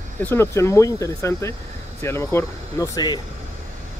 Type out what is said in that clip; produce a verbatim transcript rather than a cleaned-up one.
Es una opción muy interesante si a lo mejor, no sé,